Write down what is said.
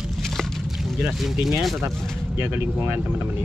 Yang jelas intinya tetap jaga lingkungan teman-teman ya.